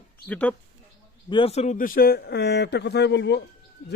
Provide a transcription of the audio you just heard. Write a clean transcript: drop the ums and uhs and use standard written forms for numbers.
Get up. ভিউয়ার্সের উদ্দেশ্যে একটা কথাই বলবো।